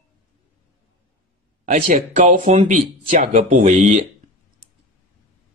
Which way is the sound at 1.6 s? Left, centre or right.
Right.